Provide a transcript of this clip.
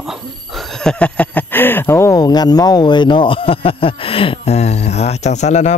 ໂອ້ ງານເມົາເວີຍເນາະ. ຈັ່ງຊັ້ນແລ້ວເນາະ.